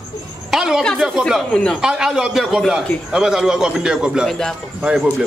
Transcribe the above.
Ale w ap vin dèyè kòb la. Ale w ap dèyè kòb la. Avan sa, ale w ap vin dèyè kòb la. Pa gen pwoblèm.